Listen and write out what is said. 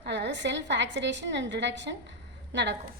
அதாவது self oxidation and reduction நடக்கும்.